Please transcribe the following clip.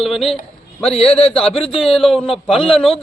మరి ఏదైతే అభివృద్ధిలో ఉన్న పనులను.